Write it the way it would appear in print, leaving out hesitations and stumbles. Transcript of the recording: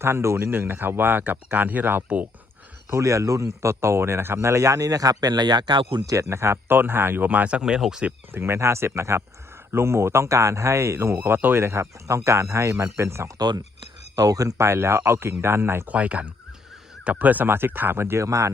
ท่านดูนิดนึงนะครับว่ากับการที่เราปลูก ทุเรียนรุ่นโตๆเนี่ยนะครับในระยะนี้นะครับเป็นระยะ9คูณ7นะครับต้นห่างอยู่ประมาณสักเมตร60ถึงเมตร50นะครับ ลุงหมูต้องการให้ลุงหมูกับป้าตุ้ยนะครับต้องการให้มันเป็น2ต้น โตขึ้นไปแล้วเอากิ่งด้านในไขว้กัน กับเพื่อนสมาชิกถามกันเยอะมาก